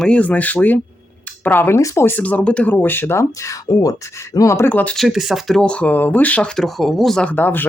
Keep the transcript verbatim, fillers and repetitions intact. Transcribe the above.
Знайшли правильний спосіб заробити гроші. Да? От. Ну, наприклад, вчитися в трьох е, вишах, в трьох вузах, да, вже.